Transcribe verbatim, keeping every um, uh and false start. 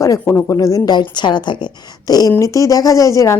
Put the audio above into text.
করে, কোনো কোনো দিন ডায়েট ছাড়া থাকে। তো এমনিতেই দেখা যায় যে।